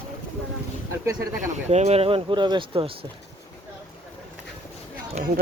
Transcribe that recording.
Cameraman পুরো ব্যস্ত আছে। আমরা।